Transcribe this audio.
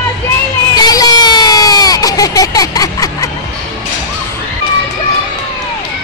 Jalen!